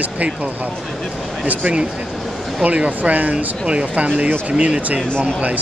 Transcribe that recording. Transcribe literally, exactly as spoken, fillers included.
People Hub. It's bringing all of your friends, all of your family, your community in one place.